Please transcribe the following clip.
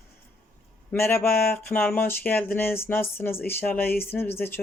Merhaba, kanalıma hoş geldiniz. Nasılsınız? İnşallah iyisiniz. Biz de çok